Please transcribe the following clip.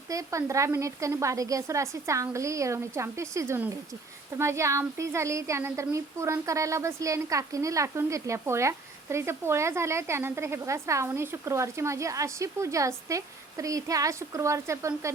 ते 15 मिनिट कनी बारीक गॅसवर अशी चांगली येळवणीची आमटी शिजवून घ्यायची. तर माझी आमटी झाली. त्यानंतर मी पुरण करायला बसले आणि काकीने लाटून घेतल्या पोळ्या. तर इथे पोळ्या झाल्या. त्यानंतर हे बघा, श्रावणी शुक्रवारची माझी अशी पूजा असते. तर इथे आज शुक्रवारचं पण.